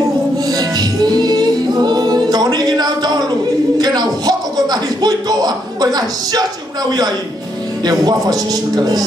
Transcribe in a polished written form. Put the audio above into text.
Tokoniʻi kinautolu ke nau hoko ko e ngaahi huitoa ʻo e ngaahi siasi ʻoku nau ʻi ai. ʻI he huafa ʻo Sīsū Kalaisi.